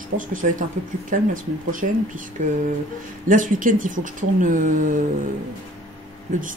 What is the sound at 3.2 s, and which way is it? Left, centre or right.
Speech, right.